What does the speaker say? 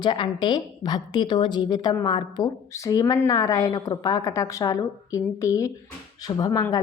అంటే భక్తితో జీవితం మార్పు, శ్రీమన్నారాయణ కృపాకటాక్షాలు, ఇంటి శుభమంగళ.